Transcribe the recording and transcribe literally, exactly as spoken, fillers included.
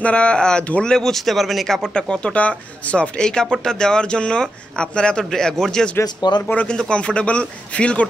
আপনারা ধরলে বুঝতে পারবেন এই কাপড়টা কতটা সফট। এই কাপড়টা দেওয়ার জন্য আপনারা এত গর্জিয়াস ড্রেস পরার পরেও কিন্তু কমফোর্টেবল ফিল করতে।